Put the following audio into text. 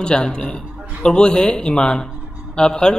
जानते हैं और वो है ईमान। आप हर।